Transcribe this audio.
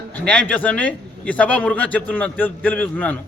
న్యాయం చేస్తానని ఈ సభాముఖంగా తెలియజేస్తున్నాను.